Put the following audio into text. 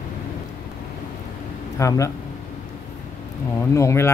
ทำละ อ๋อหน่วงเวลา